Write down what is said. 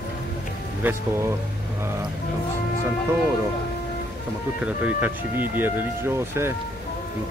Il vescovo Santoro, insomma tutte le autorità civili e religiose in